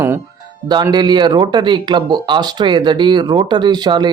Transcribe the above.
ದಾಂಡೇಲಿಯ Rotary club ಆಶ್ರಯದಡಿ Rotary ಶಾಲೆ.